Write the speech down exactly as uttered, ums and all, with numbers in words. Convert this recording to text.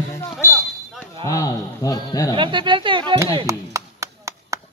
Foul, Cortero. Penalty, penalty, penalty. Penalty.